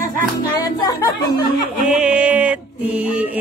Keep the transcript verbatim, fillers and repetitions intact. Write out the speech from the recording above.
T T.